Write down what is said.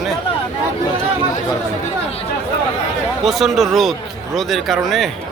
কিনতে পারবেন। প্রচণ্ড রোদ, রোদের কারণে।